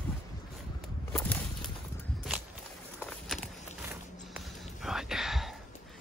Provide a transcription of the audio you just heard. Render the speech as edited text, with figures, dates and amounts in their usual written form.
Right.